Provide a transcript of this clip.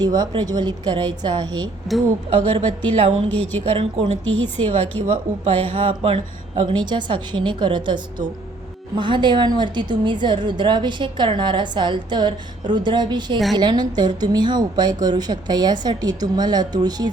दिवा प्रज्वलित करायचा आहे. धूप अगरबत्ती लावून घ्यायची, कारण कोणतीही सेवा किंवा उपाय हा आपण अग्नीच्या साक्षीने करत असतो. महादेवांवरती तुम्ही जर रुद्राभिषेक करणार असाल तर रुद्राभिषेक झाल्यानंतर तुम्ही हा उपाय करू शकता. यासाठी तुम्हाला तुळशी.